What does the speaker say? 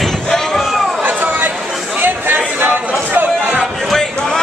That's all right. Hand pass it out. Let's go. Drop your weight.